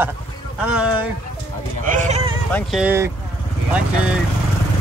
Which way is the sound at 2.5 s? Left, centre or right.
Centre.